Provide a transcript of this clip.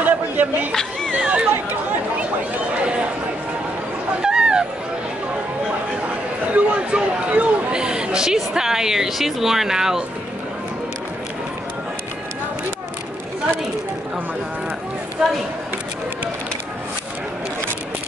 Never get me. Oh my God. Oh my God. You are so cute. She's tired. She's worn out. Sunny. Oh my God. Sunny.